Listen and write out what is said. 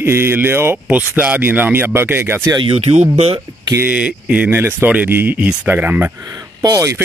Le ho postati nella mia bacheca sia YouTube che nelle storie di Instagram. Poi.